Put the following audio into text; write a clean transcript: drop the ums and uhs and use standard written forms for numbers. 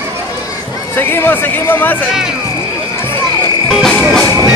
Seguimos, seguimos más.